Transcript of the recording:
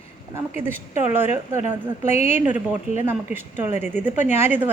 നമുക്കിതിഷ്ടമുള്ള ഒരു പ്ലെയിൻ ഒരു ബോട്ടിൽ നമുക്കിഷ്ടമുള്ള രീതി. ഇതിപ്പോൾ ഞാനിത്.